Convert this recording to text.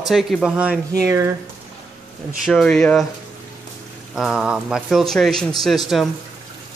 I'll take you behind here and show you my filtration system.